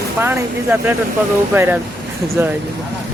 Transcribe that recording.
પાણી બીજા પેટ્રોલ પંપે ઉભા રહ્યા. જોઈ.